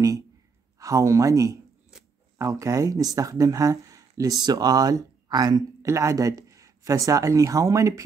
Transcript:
How many، okay، نستخدمها للسؤال عن العدد. فسألني how many.